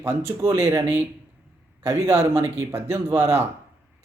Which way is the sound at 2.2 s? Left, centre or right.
Right.